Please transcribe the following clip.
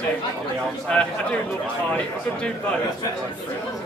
I do love pie. I could do both.